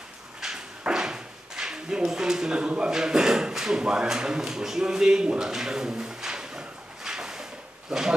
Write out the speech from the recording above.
E o soluție rezolvabilă, adică sunt bani, adică nu sunt. Și e o idee bună, adică nu...